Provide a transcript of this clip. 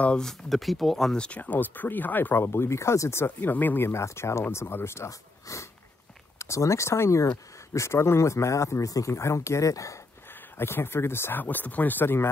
Of the people on this channel is pretty high probably because it's mainly a math channel and some other stuff. So the next time you're struggling with math and you're thinking, I don't get it, I can't figure this out, what's the point of studying math?